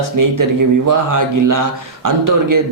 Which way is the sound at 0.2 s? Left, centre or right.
Right.